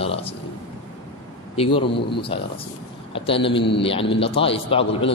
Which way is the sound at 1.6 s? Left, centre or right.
Centre.